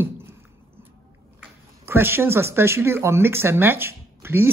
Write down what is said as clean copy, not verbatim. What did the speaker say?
Questions, especially on mix and match, please.